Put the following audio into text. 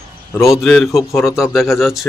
রৌদ্রের খুব খরতাপ দেখা যাচ্ছে।